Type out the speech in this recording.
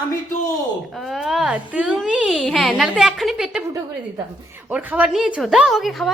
আমি তো। তুমি? হ্যাঁ, নাহলে তো এক্ষুনি পেটটা ফুটো করে দিতাম। ওর খাবার নিয়েছো? দাও ওকে খাবার।